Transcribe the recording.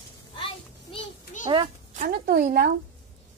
Ay, me. Ala, ano to, hilaw?